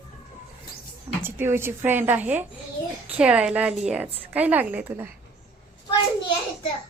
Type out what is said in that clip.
आमची पिऊची फ्रेंड आहे, खेळायला आली आज. काय लागलंय तुला? पडली आहे.